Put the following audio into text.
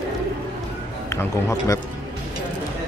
Kangkung hotlet.